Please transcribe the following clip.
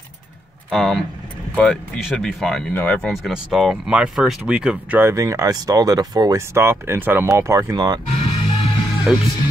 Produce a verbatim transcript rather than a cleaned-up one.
Um, but you should be fine. You know, everyone's gonna stall. My first week of driving, I stalled at a four-way stop inside a mall parking lot. Oops.